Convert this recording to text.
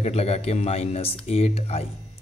लगा के -8i।